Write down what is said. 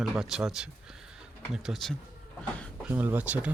বাচ্চা আছে, দেখতে পাচ্ছেন ফিমেল বাচ্চাটা।